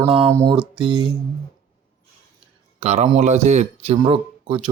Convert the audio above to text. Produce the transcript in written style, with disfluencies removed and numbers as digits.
కరుణామూర్తి. కరముల చేర్చి మ్రొక్కుచు.